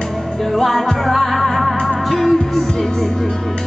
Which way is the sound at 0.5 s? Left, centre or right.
Centre.